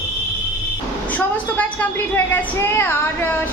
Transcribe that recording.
সমস্ত কাজ কমপ্লিট হয়ে গেছে। আর